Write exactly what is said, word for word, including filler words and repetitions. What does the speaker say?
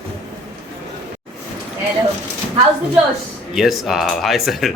Hello. How's the Josh? Yes, hi sir.